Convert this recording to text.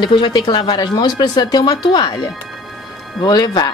Depois vai ter que lavar as mãos e precisa ter uma toalha. Vou levar.